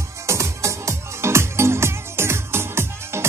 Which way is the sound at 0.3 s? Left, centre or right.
Right.